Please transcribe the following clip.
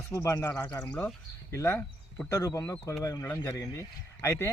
పసుపు బండారు ఆకారంలో ఇలా పుట్ట రూపంలో కొలువై ఉండడం జరిగింది. అయితే.